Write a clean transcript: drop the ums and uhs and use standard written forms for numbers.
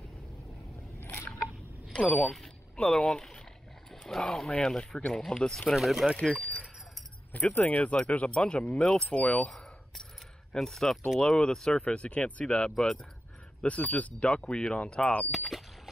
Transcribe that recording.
Another one, another one. Oh man, they freaking love this spinnerbait back here. The good thing is, like, there's a bunch of milfoil and stuff below the surface. You can't see that, but this is just duckweed on top.